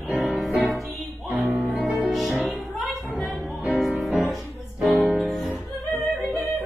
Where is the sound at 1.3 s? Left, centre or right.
Right.